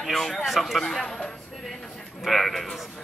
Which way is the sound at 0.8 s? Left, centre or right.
Centre.